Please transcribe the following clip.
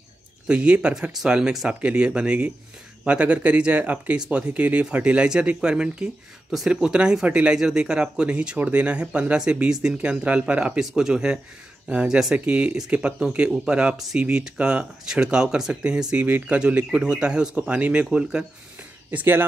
तो ये perfect soil mix आपके लिए बनेगी। बात अगर करी जाए आपके इस पौधे के लिए फर्टिलाइज़र रिक्वायरमेंट की, तो सिर्फ उतना ही फर्टिलाइज़र देकर आपको नहीं छोड़ देना है। 15 से 20 दिन के अंतराल पर आप इसको जो है जैसे कि इसके पत्तों के ऊपर आप सीवीड का छिड़काव कर सकते हैं। सीवीड का जो लिक्विड होता है उसको पानी में घोलकर। इसके अलावा।